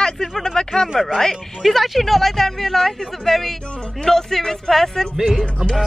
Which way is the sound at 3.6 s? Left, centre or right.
Left.